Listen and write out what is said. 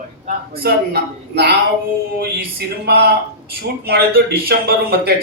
Sir, ನಾವು ಈ cinema shoot ಮಾಡಿದ್ದು ಡಿಸೆಂಬರ್ ಮತ್ತೆ.